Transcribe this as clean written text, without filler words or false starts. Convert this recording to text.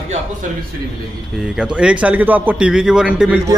की आपको service free मिलेगी। ठीक है, तो 1 साल की तो आपको टीवी की वारंटी मिलती है।